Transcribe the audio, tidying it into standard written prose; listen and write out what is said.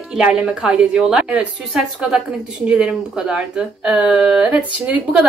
İlerleme kaydediyorlar. Evet, Suicide Squad hakkındaki düşüncelerim bu kadardı. Evet, şimdilik bu kadar.